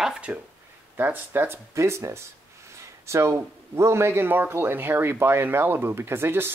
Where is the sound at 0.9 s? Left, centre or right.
Right.